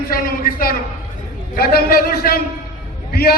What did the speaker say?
నిమిషాల్లో ముగిస్తాను. గతంలో చూసినాం.